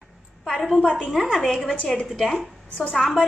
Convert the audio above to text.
பருப்பும் பார்த்தீங்கன்னா நான் வேக வச்சு எடுத்துட்டேன். ஸோ சாம்பார்.